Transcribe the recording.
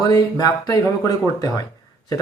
তাহলে এই ম্যাথটা এইভাবে করে করতে হয়। সেটা।